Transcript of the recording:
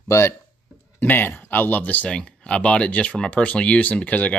But man, I love this thing. I bought it just for my personal use and because I got